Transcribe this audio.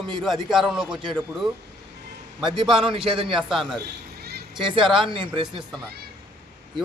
మీరు అధికారంలోకి వచ్చేటప్పుడు మద్యపానం నిషేధం చేస్తా అన్నారు, చేశారా అని నేను ప్రశ్నిస్తున్నా.